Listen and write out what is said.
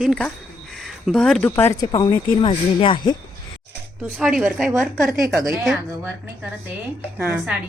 3 का? भर दुपारचे 2:45 वाजलेले आहे. तू साडीवर काही वर्क करते का ग इथे? नाही अगं, वर्क नाही करत आहे. हा. साडी.